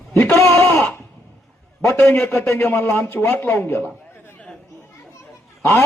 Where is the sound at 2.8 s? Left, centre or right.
Left.